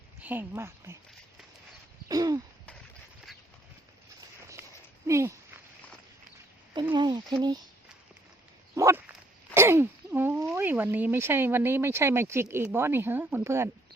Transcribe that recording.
แห้งมากเลย นี่ เป็นไงทีนี้ หมด โอ้ยวันนี้ไม่ใช่มาจิกอีกบอนี่เหรอเพื่อนๆ